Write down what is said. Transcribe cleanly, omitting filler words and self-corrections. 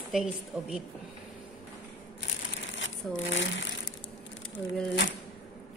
Taste of it. So we will.